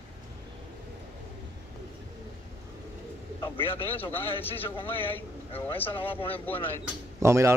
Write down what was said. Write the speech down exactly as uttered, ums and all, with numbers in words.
No, olvídate de eso, cada ejercicio con ella ahí. Pero esa la va a poner buena ahí. No, mira.